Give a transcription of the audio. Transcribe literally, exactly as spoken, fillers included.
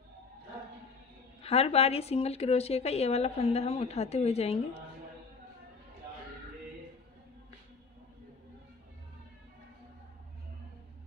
हर बार ये single crochet का ये वाला फंदा हम उठाते हुए जाएंगे।